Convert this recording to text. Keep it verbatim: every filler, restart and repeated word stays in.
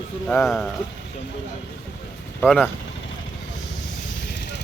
हां, हो ना.